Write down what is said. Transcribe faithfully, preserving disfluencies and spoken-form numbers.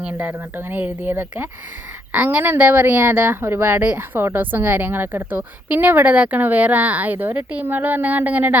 ഭംഗിയുണ്ടായിരുന്നു കേട്ടോ അങ്ങനെ എഴുതിയതൊക്കെ. അങ്ങനെ എന്താ പറയുക, അതാ ഒരുപാട് ഫോട്ടോസും കാര്യങ്ങളൊക്കെ എടുത്തു. പിന്നെ ഇവിടെ ഇതാക്കണ വേറെ ഏതോ ഒരു ടീമുകൾ വന്നുകൊണ്ട് ഇങ്ങനെ.